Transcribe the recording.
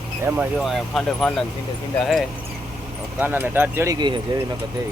એમાં જો અહીંયા ફાંડે ફાંડા ને છીંડે છીંડા હે. કાનાને ટાટ ચડી ગઈ છે જેવી નકર તેવી.